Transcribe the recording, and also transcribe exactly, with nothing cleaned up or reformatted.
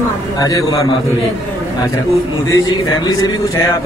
अजय कुमार माथुर जी। अच्छा, उस मुकेश जी की फैमिली से भी कुछ है आपका?